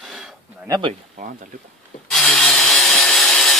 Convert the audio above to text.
Na, nebaigė. Va, dar liko.